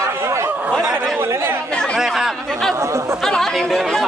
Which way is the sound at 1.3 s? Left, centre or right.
Right.